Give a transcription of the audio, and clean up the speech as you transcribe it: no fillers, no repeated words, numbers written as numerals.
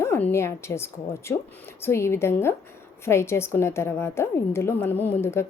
అన్నీ యాడ్ చేసుకోవచ్చు. సో ఈ విధంగా ఫ్రై చేసుకున్న తర్వాత ఇందులో మనము ముందుగా